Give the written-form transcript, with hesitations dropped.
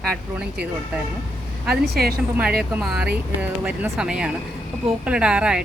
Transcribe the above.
Hard pruning ചെയ്ത് കൊടുത്തായിരുന്നു. അതിനുശേഷം ഇപ്പോൾ മഴയൊക്കെ മാറി വരുന്ന സമയമാണ്. അപ്പോൾ പൂക്കളിടാറായിട്ട്.